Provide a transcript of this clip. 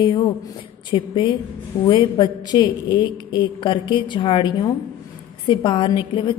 हो? छिपे हुए बच्चे एक एक करके झाड़ियों से बाहर निकले। वह।